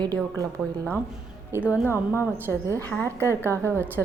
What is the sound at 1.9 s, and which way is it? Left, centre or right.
Speech, left.